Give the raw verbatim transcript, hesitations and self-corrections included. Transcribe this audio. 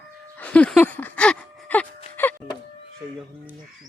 সেই যখন নিয়ে যাচ্ছি।